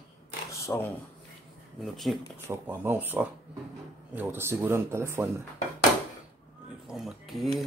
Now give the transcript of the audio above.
Só um minutinho, só com a mão só. E a outra segurando o telefone, né? E vamos aqui.